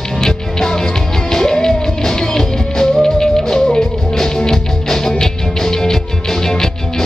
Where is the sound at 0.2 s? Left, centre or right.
Centre.